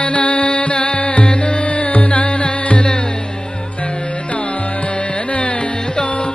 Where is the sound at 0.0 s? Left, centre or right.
Left.